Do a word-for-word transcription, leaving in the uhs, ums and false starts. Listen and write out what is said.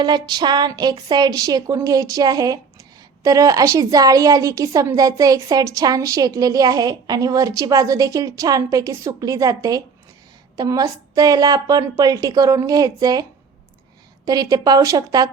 याला छान एक साईड शेकून घ्यायची आहे. तर अशी जाळी आली की समजायचं एक साईड छान शेकलेली आहे आणि वरची बाजू देखील छानपैकी सुकली जाते. तर मस्त याला आपण पलटी करून घ्यायचं आहे. तर इथे पाहू शकता.